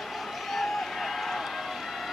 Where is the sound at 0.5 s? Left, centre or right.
Centre.